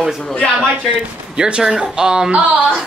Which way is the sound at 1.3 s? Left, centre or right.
Right.